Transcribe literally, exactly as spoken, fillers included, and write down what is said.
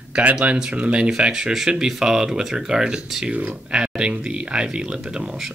Guidelines from the manufacturer should be followed with regard to adding the I V lipid emulsion.